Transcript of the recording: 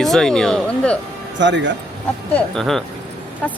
Design. ಒಂದು. ಸಾರಿಗ. ಹತ್ತು. ಆಹಾ.